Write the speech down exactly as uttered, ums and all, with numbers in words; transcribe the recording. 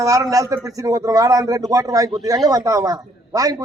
வாரம் நிலத்தை பிடிச்சு ஒருத்தர் வாடான்னு ரெண்டு குவார்டர் வாங்கி கொடுத்து எங்க வந்தான் அவன்? வாங்கி.